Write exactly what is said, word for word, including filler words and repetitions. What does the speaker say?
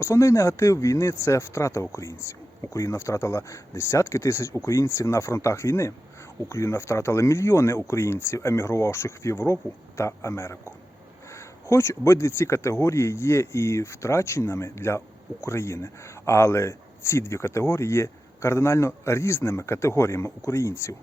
Основний негатив війни – це втрата українців. Україна втратила десятки тисяч українців на фронтах війни. Україна втратила мільйони українців, емігрувавших в Європу та Америку. Хоч обидві ці категорії є і втраченими для України, але ці дві категорії є кардинально різними категоріями українців.